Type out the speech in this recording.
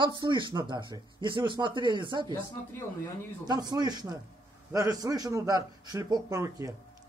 Там слышно даже. Если вы смотрели запись. Я смотрел, но я не видел. Там слышно. Даже слышен удар, шлепок по руке.